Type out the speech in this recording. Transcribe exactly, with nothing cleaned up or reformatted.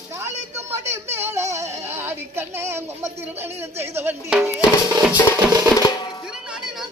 காலுக்கு மடி மேல அடி கண்ணே உங்க திருநடினம் செய்த வண்டி. திருநடினம்.